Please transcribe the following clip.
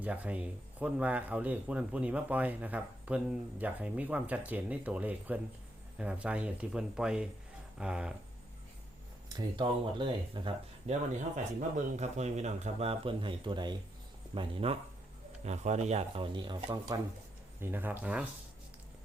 อยากให้คนว่าเอาเลขผู้นั้นผู้นี้มาปล่อยนะครับ เพิ่นอยากให้มีความชัดเจนในตัวเลขเพิ่นนะครับสาเหตุที่เพิ่นปล่อย ให้ตองหมดเลยนะครับ เดี๋ยววันนี้เฮาก็สิมาเบิ่งครับพ่อแม่พี่น้องครับว่าเพิ่นให้ตัวใด บัดนี้เนาะ ขออนุญาตเอานี่เอากล้องก่อนนี่นะครับ